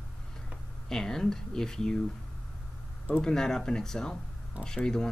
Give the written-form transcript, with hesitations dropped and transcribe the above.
And if you open that up in Excel, I'll show you the one.